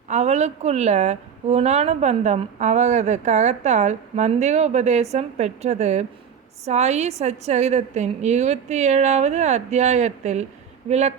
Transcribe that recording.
அவளுக்குள்ள ருணானுபந்தம் அவரது கரத்தால் மந்திர உபதேசம் பெற்றது சாயி சச்சரிதத்தின் 27வது அத்தியாயத்தில்.